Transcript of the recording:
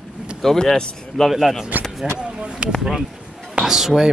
Dobie? Yes, love it, lads. Yeah. I swear.